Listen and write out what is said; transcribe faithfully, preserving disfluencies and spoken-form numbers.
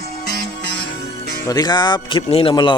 สวัสดีครับ คลิปนี้เรามาลอง